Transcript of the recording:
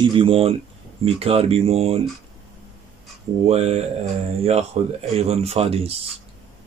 بيمول، ميكاربيمول، وياخذ أيضا فاديز.